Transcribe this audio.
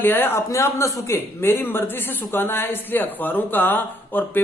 ले आया, अपने आप न सूखे, मेरी मर्जी से सुखाना है, इसलिए अखबारों का और।